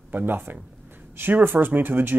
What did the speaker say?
But nothing. She refers me to the GI.